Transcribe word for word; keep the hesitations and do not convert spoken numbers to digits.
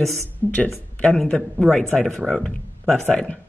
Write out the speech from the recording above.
Just, just, I mean, the right side of the road, left side.